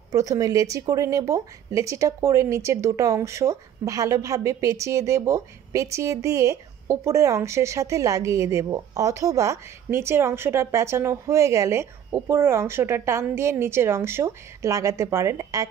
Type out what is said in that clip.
প্রথমে লেচি করে নেব। লেচিটা করে নিচের দুটো অংশ ভালোভাবে পেঁচিয়ে দেব। পেঁচিয়ে দিয়ে উপরের অংশের সাথে লাগিয়ে দেব, অথবা নিচের অংশটা পেঁচানো হয়ে গেলে উপরের অংশটা টান দিয়ে নিচের অংশ লাগাতে পারেন। এক।